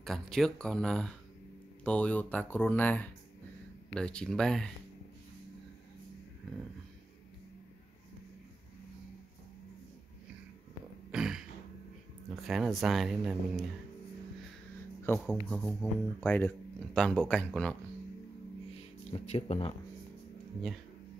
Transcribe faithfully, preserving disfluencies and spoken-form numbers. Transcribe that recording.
Cản trước con uh, Toyota Corona đời chín ba. Nó khá là dài nên là mình không không không không không quay được toàn bộ cảnh của nó, mặt trước của nó nhé.